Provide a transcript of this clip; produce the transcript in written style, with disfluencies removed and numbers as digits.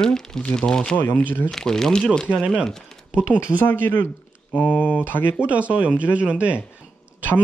이제 넣어서 염지를 해줄 거예요. 염지를 어떻게 하냐면 보통 주사기를 닭에 꽂아서 염지를 해주는데.